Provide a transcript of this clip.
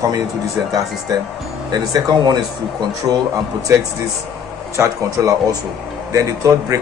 Coming into this entire system. Then the second one is to control and protect this charge controller also. Then the third breaker.